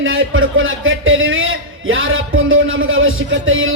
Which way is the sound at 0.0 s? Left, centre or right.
Right.